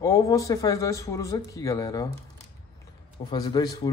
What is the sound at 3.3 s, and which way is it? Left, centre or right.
Speech, centre.